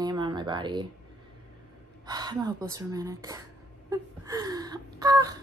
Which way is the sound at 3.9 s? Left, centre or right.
Centre.